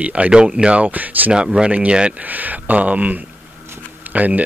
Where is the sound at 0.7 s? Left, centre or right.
Right.